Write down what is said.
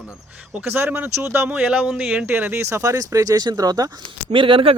ఉన్నాను. ఒకసారి మనం చూద్దాము ఎలా ఉంది ఏంటి అనేది. ఈ సఫారీ స్ప్రే చేసిన తర్వాత మీరు కనుక.